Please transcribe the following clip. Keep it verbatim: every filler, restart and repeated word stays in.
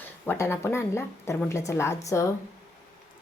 वाटाणा पण आणला. तर म्हटलं चला आज.